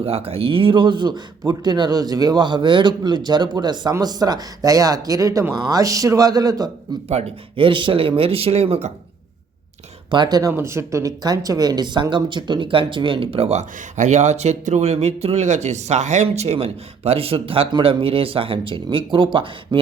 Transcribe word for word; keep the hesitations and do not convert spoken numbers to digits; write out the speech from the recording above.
గాక. ఈరోజు పుట్టినరోజు వివాహ వేడుకలు జరుపుకున్న సంవత్సర దయా కిరీటం ఆశీర్వాదాలతో నింపండి. యెరూషలేము యెరూషలేము పట్టణమును చుట్టూ నీ కంచె వేయండి, సంఘం చుట్టూ నీ కంచె వేయండి ప్రభా. అయ్యా, శత్రువులు మిత్రులుగా చేసి సహాయం చేయమని పరిశుద్ధాత్ముడ మీరే సహాయం చేయండి. మీ కృప మీ.